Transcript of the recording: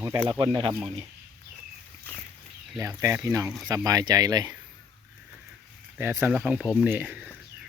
ของแต่ละคนนะครับหมองนี้ แล้วแต่พี่น้องสบายใจเลย แต่สำหรับของผมนี่